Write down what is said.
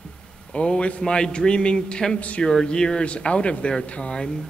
Oh, if my dreaming tempts your years out of their time.